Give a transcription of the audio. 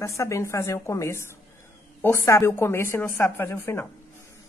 Tá sabendo fazer o começo. Ou sabe o começo e não sabe fazer o final.